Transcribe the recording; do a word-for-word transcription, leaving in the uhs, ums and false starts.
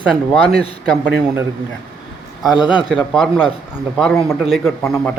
And varnish கம்பெனின்னு ஒன்று இருக்குங்க. அதில் தான் சில ஃபார்முலாஸ், அந்த ஃபார்முலா மட்டும் லீக் அவுட் பண்ண மாட்டாங்க.